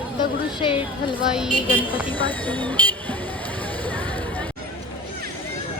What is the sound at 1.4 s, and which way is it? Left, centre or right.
A woman's voice, centre.